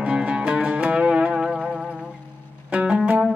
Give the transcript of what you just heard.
(no speech)